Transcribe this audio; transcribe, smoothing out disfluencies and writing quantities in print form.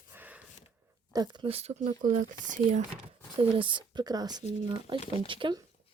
Так, наступна колекція це якраз прикраса на айфончики.